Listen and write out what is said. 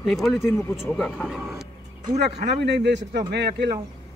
ये पॉलीथीन में कुछ होगा खाने में, पूरा खाना भी नहीं दे सकता, मैं अकेला हूँ।